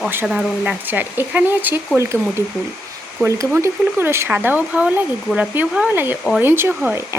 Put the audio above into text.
অসাধারণ লাগছে। আর এখানে আছে কলকেমুটি ফুল। কলকেমুটি ফুলগুলো সাদাও ভালো লাগে, গোলাপিও ভালো লাগে, অরেঞ্জও হয়।